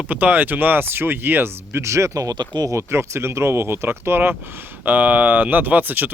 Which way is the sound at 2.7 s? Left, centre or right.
Right.